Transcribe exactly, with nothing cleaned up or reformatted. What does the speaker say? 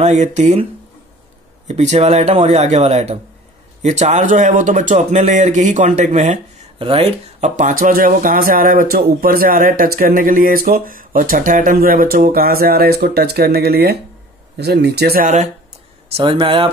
ये तीन, ये पीछे वाला एटम और ये आगे वाला एटम, ये चार जो है वो तो बच्चों अपने लेयर के ही कांटेक्ट में है, राइट। अब पांचवा जो है वो कहां से आ रहा है बच्चों, ऊपर से आ रहा है टच करने के लिए इसको, और छठा एटम जो है बच्चों वो कहां से आ रहा है इसको टच करने के लिए, जैसे नीचे से आ रहा है। समझ में आया?